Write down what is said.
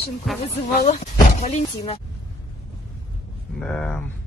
Вызывала Валентина. Да.